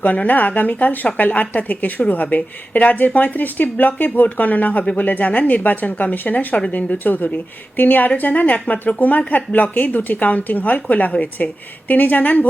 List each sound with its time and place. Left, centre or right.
0.0 s a woman's voice: left